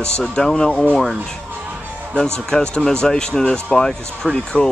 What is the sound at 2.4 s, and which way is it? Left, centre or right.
Speech, centre.